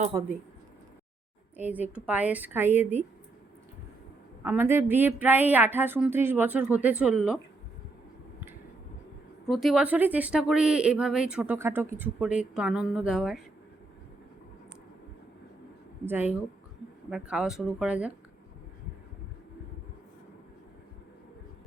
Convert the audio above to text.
হবে। এই যে একটু পায়েস খাইয়ে দিই। আমাদের বিয়ে প্রায় 28-29 বছর হতে চললো। প্রতি বছরই চেষ্টা করি এভাবেই ছোটোখাটো কিছু করে একটু আনন্দ দেওয়ার। যাই হোক, এবার খাওয়া শুরু করা যাক।